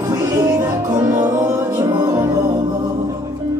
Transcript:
Cuida como yo.